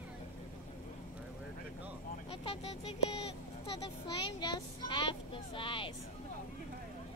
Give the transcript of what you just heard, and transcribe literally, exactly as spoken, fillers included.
Right where it took off. 它的这个，它的 flame just half the size.